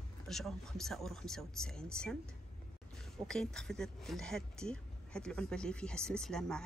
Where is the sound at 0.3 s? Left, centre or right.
Centre.